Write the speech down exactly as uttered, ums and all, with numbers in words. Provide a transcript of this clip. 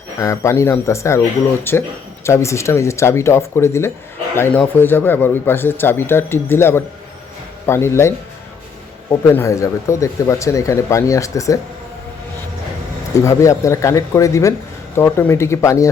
পানি নামতেছে। আর ওগুলো হচ্ছে চাবি সিস্টেম। এই যে চাবিটা অফ করে দিলে লাইন অফ হয়ে যাবে, আবার ওই পাশে চাবিটা টিপ দিলে আবার পানির লাইন ওপেন হয়ে যাবে। তো দেখতে পাচ্ছেন এখানে পানি আসতেছে। এভাবেই আপনারা কানেক্ট করে দিবেন, তো অটোমেটিকই পানি।